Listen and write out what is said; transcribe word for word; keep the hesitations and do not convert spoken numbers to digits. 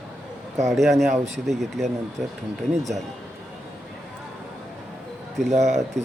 काढे आणि औषधे घेतल्यानंतर ठणठणीत झाली. तिला.